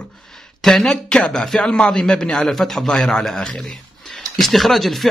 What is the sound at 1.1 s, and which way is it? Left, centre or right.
Speech, left.